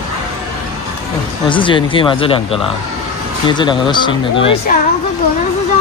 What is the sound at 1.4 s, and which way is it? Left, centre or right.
Speech, centre.